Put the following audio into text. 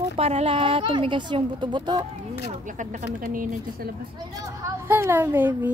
Para la tumigas yung buto-buto. Naglakad na kami kanina dyan sa labas. Hello, baby.